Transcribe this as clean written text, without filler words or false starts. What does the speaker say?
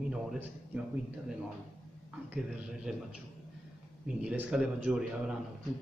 Minore, settima, quinta, bemolle, anche per il Re maggiore. Quindi le scale maggiori avranno tutte.